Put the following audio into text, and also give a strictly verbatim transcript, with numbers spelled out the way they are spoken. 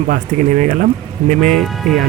বাস থেকে নেমে গেলাম। নেমে এই।